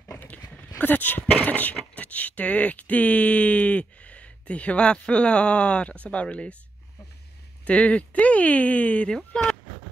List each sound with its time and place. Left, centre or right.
0.7 s speech: left
7.6 s speech: left